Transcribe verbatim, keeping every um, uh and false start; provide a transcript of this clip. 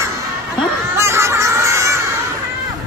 ฮะ